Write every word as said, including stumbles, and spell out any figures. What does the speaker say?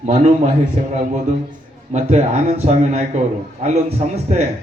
ಮನು ಮಹೇಶ್ ಅವರಾಗ್ಬೋದು, ಮತ್ತು ಆನಂದ್ ಸ್ವಾಮಿ ನಾಯ್ಕ ಅವರು, ಅಲ್ಲೊಂದು ಸಂಸ್ಥೆ.